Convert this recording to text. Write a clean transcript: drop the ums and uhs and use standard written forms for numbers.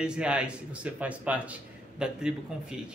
R$ e você faz parte da tribo Confide.